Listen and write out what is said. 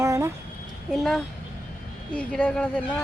ಮಾಡೋಣ. ಇನ್ನು ಈ ಗಿಡಗಳದೆಲ್ಲ.